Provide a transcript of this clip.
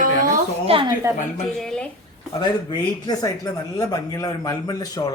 Soft ആണ് കേട്ടോ material. അതായത് വെയിറ്റ്ലെസ് ആയിട്ടുള്ള നല്ല ഭംഗിയുള്ള ഒരു മൽമലിന്റെ ഷോൾ.